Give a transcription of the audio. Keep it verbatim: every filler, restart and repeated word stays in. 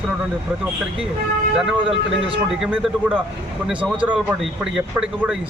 ప్రతి ఒక్కరికి ధన్యవాదాలు తెలియజేసుకుంటూ, ఇక మీదట కూడా కొన్ని సంవత్సరాల పాటు ఇప్పటికి ఎప్పటికి కూడా ఈ.